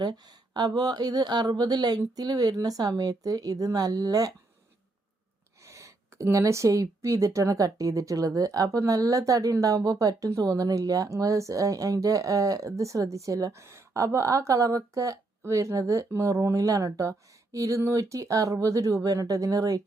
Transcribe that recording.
അപ്പോൾ ഇത് 60 ലെങ്ത്തിൽ വരുന്ന സമയത്ത് ഇത് നല്ല ഇങ്ങനെ ഷേപ്പ് ചെയ്തിട്ടാണ് കട്ട് ചെയ്തിട്ടുള്ളത്. അപ്പോൾ നല്ല തടി ഉണ്ടാകുമ്പോൾ പറ്റും തോന്നണില്ല. നിങ്ങൾ അതിന്റെ ഇത് ശ്രദ്ധിച്ചല്ലോ. അപ്പോൾ ആ കളറൊക്കെ വരുന്നത് മെറൂണിലാണ് കേട്ടോ. 260 രൂപയാണ് കേട്ടോ ഇതിന് റേറ്റ്.